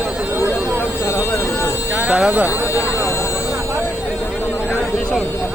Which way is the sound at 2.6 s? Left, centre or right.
Left.